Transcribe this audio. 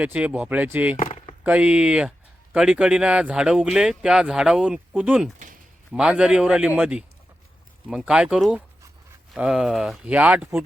त्याचे भोपळ्याचे काही कडीकडीना झाडं उगले, त्या झाडावरून कुदून मांजर येऊ राहिली मधी. मग काय करू? हे 8 फूट.